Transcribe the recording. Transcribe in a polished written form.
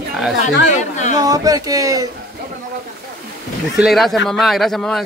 Así. No, pero es que... Decirle gracias, mamá, gracias, mamá.